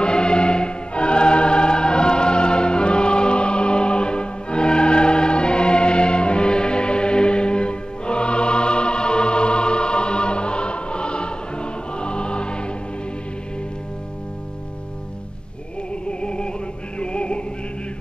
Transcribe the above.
O Lord, the only